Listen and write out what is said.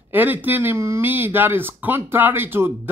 Anything in me that is contrary to